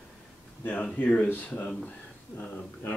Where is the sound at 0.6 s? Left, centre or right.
Left.